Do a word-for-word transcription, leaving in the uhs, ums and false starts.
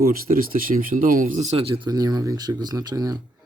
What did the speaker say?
Około czterysta siedemdziesiąt ohmów, w zasadzie to nie ma większego znaczenia.